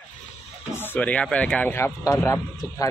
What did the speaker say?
สวัสดีครับรายการครับต้อนรับทุกท่าน